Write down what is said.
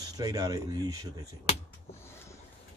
Straight out of Elysia, that's it.